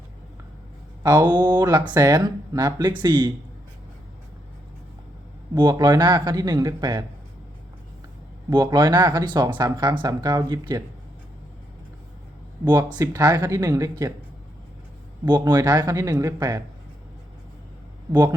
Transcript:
เอาหลักแสนนะครับเลข 4 บวกร้อยหน้าครั้งที่ 1 เลข 8 บวกร้อยหน้าครั้งที่ 2 3 ครั้ง 3 9 27 บวก 10 ท้ายครั้งที่ 1 เลข 7 บวกหน่วยท้ายครั้งที่ 1 เลข 8 บวก